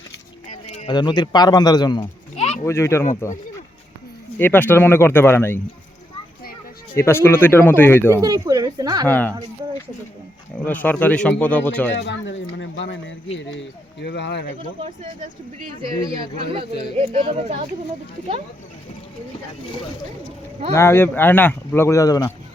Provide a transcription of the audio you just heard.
আচ্ছা, নদীর পার বাঁধার জন্য ওই যে ওইটার মতো। এই পাশটার মনে করতে পারে নাই, এই পাশ করলে তো এটার মতোই হইতো। হ্যাঁ, এগুলো সরকারি সম্পদ অপচয়। মানে বানায় না আর কি, এভাবে হারায় রাখবো। না, আরে না, ব্লক করে যাওয়া যাবে না।